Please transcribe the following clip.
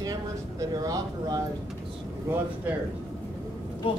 Cameras that are authorized to go upstairs. Full.